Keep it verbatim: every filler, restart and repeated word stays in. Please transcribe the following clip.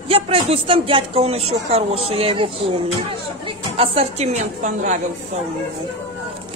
Я пройдусь, там дядька, он еще хороший, я его помню. Ассортимент понравился у него.